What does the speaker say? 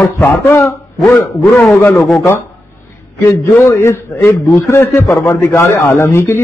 और सातवां वो गिरोह होगा लोगों का कि जो इस एक दूसरे से परवरदिगार आलम ही के लिए।